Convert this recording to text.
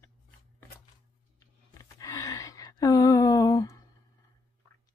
Oh.